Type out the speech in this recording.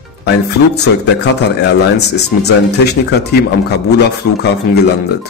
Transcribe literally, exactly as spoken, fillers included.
Ein Flugzeug der Qatar Airlines ist mit seinem Technikerteam am Kabuler Flughafen gelandet.